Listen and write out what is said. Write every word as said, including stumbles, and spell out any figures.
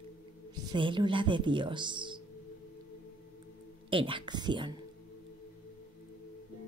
Célula de Dios en acción.